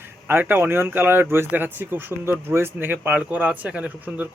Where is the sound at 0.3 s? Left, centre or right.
Right.